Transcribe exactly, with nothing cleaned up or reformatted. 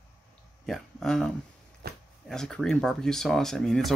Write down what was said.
Yeah, um, as a Korean barbecue sauce, I mean, it's